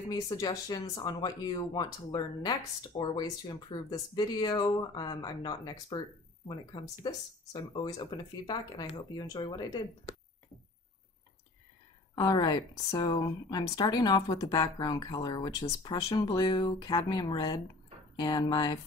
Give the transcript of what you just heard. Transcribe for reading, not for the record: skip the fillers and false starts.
Me suggestions on what you want to learn next or ways to improve this video. I'm not an expert when it comes to this, so I'm always open to feedback, and I hope you enjoy what I did. All right, so I'm starting off with the background color, which is Prussian blue, cadmium red, and my